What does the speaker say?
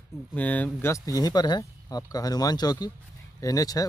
गश्त यहीं पर है, आपका हनुमान चौकी NH है।